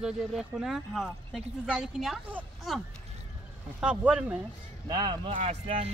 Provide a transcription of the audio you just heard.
زوجی بره خونه؟ ها. تکی تو زدی کنیا؟ ها، برمش. نه، ما اصلاً.